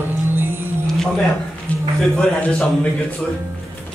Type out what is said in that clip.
Amen. Slutt våre hender sammen med Guds ord.